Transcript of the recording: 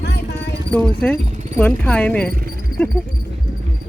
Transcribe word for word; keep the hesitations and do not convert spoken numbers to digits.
ดูสิเหมือนใครเนี่ย